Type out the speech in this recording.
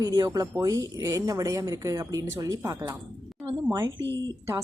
வீடியோக்குள்ளே போய் என்ன விடயம் இருக்குது அப்படின்னு சொல்லி பார்க்கலாம். வந்து மல்டி.